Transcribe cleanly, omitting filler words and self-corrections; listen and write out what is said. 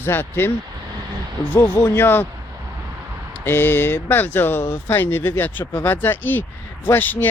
Za tym Wuwunio bardzo fajny wywiad przeprowadza i właśnie.